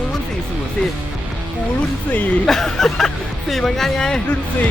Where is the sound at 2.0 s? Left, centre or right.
Left.